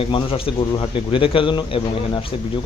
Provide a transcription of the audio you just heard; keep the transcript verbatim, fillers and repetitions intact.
মানুষ আসছে গরুর হাটে ঘুরে দেখার জন্য এবং এখানে আসছে ভিডিও।